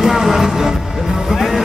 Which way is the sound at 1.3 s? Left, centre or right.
Centre.